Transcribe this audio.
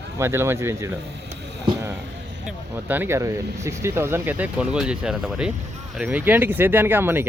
మధ్యలో మంచి పెంచిండు. మొత్తానికి 60,000, 60,000కి అయితే కొనుగోలు చేశారంట. మరి మీకేంటికి సేద్యానికి అమ్మనీకి?